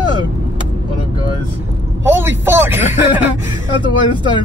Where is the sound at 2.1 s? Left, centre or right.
Centre.